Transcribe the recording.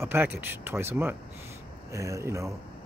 A package twice a month. And, you know,